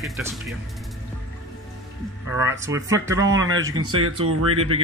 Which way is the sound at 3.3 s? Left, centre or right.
Right.